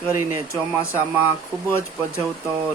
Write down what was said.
કરીને ચોમાસામાં ખૂબ જ પજવતો.